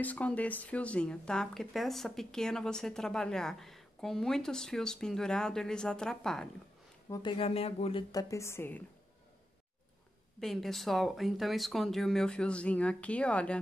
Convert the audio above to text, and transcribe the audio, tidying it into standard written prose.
Esconder esse fiozinho, tá? Porque peça pequena você trabalhar com muitos fios pendurados, eles atrapalham. Vou pegar minha agulha de tapeceiro. Bem, pessoal, então escondi o meu fiozinho aqui, olha.